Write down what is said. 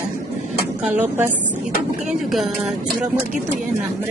Kalau pas itu bukitnya juga curam gitu ya. Nah,